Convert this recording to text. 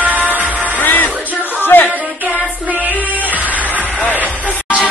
3, 6.